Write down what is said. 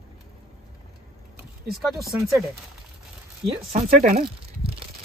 इसका जो सनसेट है, ये सनसेट है ना।